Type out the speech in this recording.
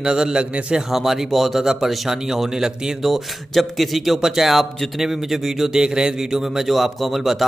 नज़र लगने से हमारी बहुत ज़्यादा परेशानियां होने लगती हैं। तो जब किसी के ऊपर, चाहे आप जितने भी मुझे वीडियो देख रहे हैं, इस वीडियो में मैं जो आपको अमल बता